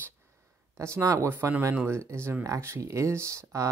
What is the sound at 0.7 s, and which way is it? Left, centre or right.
Speech, right.